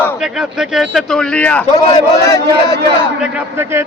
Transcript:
টেকনাফ থেকে তেতুলিয়া, সবাই বলে জিয়া জিয়া। টেকনাফ থেকে।